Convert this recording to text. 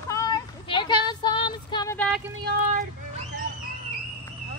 Here comes Thomas coming back in the yard.